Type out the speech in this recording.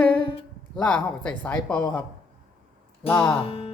ลาเฮาก็ใส่สายเป่าครับ ลา